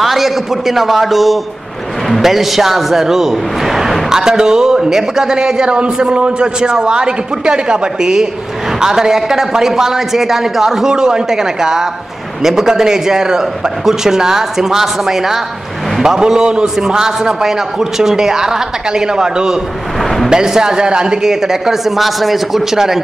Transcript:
భార్యకు పుట్టినవాడు బెల్షాజరు. అతడు నెబుకద్నెజరు వంశంలోంచి వచ్చిన వారికి పుట్టాడు కాబట్టి అతడు ఎక్కడ పరిపాలన చేయడానికి అర్హుడు అంటే కనుక నెబుకద్నెజర్ కూర్చున్న సింహాసనమైన బబులోను సింహాసనం పైన కూర్చుండే అర్హత కలిగిన వాడు బెల్షాజర్. అందుకే ఇతడు ఎక్కడ సింహాసనం వేసి కూర్చున్నాడంటే